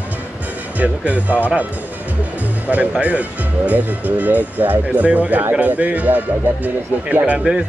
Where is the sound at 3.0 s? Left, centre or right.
Right.